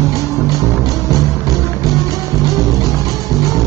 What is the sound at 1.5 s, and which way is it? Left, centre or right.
Music, centre.